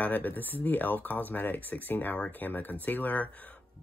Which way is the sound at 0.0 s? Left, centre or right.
Left.